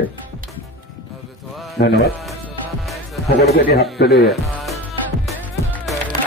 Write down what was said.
ধন্যবাদ সকলোকে। এটি হাত।